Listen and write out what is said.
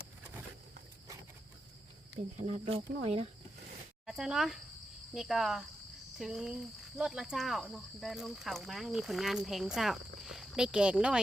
เป๋นขนาดดอกน้อยนะ เจ้าเนาะ นี่ก็เถิงรถละเจ้าเนาะ เดินลงเขามา มีผลงานแผงเจ้า ได้แก๋งน้อย